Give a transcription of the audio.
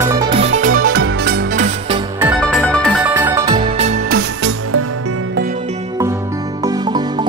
(no speech)